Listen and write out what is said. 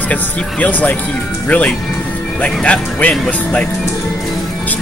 Because he feels like he really, like, that win was like.